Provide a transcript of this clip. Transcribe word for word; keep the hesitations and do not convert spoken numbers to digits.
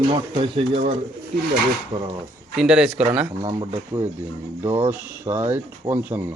নটটা এসে গিয়ে আবার তিনটা রেস করা আছে। তিনটা রেস করা না? নাম্বারটা কয়ে দিন, দশ ষাট পঞ্চান্ন।